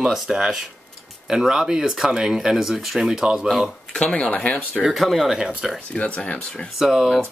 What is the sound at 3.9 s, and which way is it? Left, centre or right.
Speech, left.